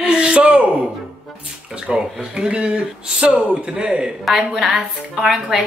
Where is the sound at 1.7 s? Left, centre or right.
Centre.